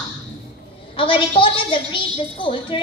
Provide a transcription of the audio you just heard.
Our reporters have reached the school to